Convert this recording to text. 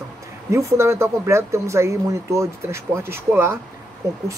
Nível fundamental completo, temos aí monitor de transporte escolar, concurso.